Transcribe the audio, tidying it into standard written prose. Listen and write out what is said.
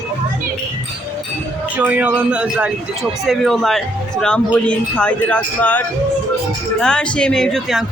Şu oyun alanını özellikle çok seviyorlar. Trambolin, kaydıraklar, her şey mevcut yani.